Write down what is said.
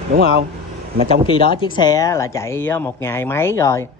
Đúng không? Mà trong khi đó chiếc xe là chạy một ngày mấy rồi.